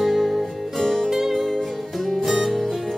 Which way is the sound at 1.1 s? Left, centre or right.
Centre.